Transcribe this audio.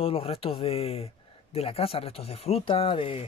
Todos los restos de la casa, restos de fruta, de